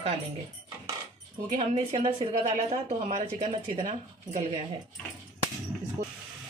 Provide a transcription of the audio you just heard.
पका लेंगे, क्योंकि हमने इसके अंदर सिरका डाला था तो हमारा चिकन अच्छी तरह गल गया है। इसको।